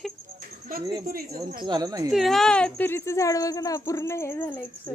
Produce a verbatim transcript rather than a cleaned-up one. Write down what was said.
ते उंच झालं नाही. हा, तुरीचं झाड बघ ना, पूर्ण हे झालंय.